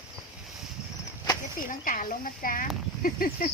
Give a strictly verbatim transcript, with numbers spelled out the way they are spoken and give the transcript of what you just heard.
จะตีลังกาลงนะจ๊ะ